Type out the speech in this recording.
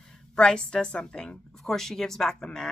Bryce does something. Of course, she gives back the mat.